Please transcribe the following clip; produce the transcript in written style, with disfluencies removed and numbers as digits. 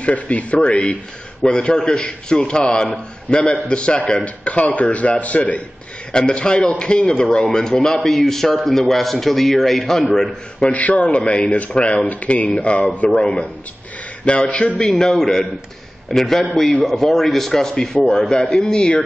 1353, when the Turkish Sultan Mehmet II conquers that city. And the title King of the Romans will not be usurped in the West until the year 800, when Charlemagne is crowned King of the Romans. Now, it should be noted, an event we have already discussed before, that in the year